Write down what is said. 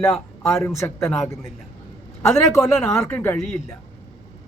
ആരും ശക്തനാകുന്നില്ല. അതിനെ കൊല്ലാൻ ആർക്കും കഴിയില്ല.